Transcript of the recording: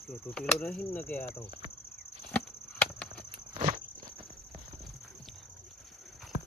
તૂટેલો નહીં ને કે આ તો.